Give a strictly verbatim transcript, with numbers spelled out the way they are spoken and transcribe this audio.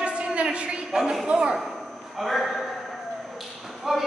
Interesting than a treat on the floor. Over.